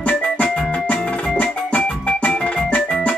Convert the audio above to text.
(no speech)